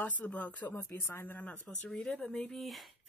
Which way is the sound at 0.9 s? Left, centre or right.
Left.